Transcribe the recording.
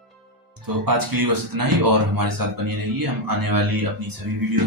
तो आज के लिए बस इतना ही और हमारे साथ बने रहिए। हम आने वाली अपनी सभी वीडियो।